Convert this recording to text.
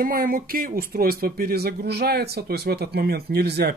Нажимаем ОК, устройство перезагружается, то есть в этот момент нельзя.